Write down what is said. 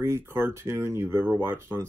Every cartoon you've ever watched on